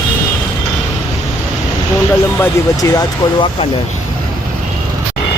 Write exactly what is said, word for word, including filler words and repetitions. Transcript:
ગોંડલ અંબાજી, પછી રાજકોટ વાંકાનેર.